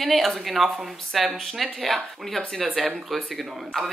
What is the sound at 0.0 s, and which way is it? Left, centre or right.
Speech, centre.